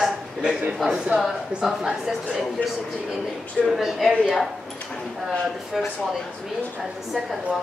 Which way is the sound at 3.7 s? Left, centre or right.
Centre.